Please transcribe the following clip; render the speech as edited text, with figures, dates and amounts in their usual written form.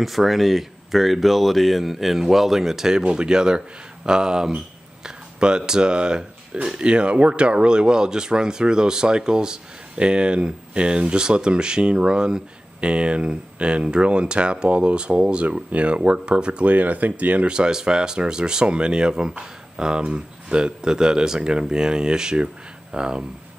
For any variability in welding the table together. But you know, it worked out really well. Just run through those cycles and just let the machine run and drill and tap all those holes. It, you know, it worked perfectly. And I think the undersized fasteners, there's so many of them, that isn't going to be any issue.